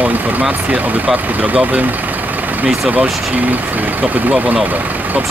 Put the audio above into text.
Informację o wypadku drogowym w miejscowości Kopydłowo Nowe.